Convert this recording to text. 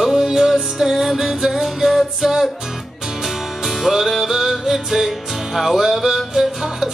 Lower your standards and get set. Whatever it takes, however it has.